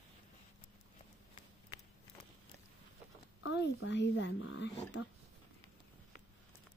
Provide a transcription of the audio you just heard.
Olipa hyvä maasto.